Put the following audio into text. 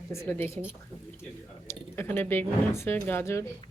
দেখে নিই। এখানে বেগুন আছে, গাজর।